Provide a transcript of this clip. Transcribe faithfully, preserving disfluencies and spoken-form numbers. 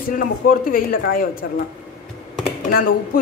நம்ம கோர்த்து வெயிலில் காய வச்சிடலாம். ஏன்னா அந்த உப்பு.